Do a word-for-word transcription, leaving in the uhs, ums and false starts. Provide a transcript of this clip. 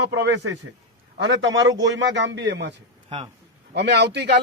પ્રવેશે છે અને તમારું ગોઈમા ગામ બી એમાં છે. હા. અમે આવતીકાલે.